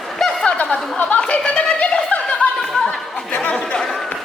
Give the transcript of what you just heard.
Ben sana demedim ha. Teyze deme diye ben sana demedim ha. Demedim.